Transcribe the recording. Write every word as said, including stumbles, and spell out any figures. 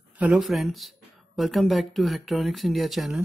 Hello friends, welcome back to Hacktronics India channel.